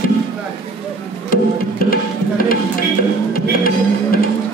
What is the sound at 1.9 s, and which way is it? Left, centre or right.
Music, left.